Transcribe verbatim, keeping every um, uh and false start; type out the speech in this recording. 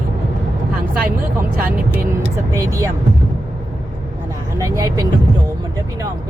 ทางซ้ายมือของฉันนี่เป็น stadium อันน่ะอันนั้นใหญ่เป็นโดมๆมันเด้อพี่น้อง.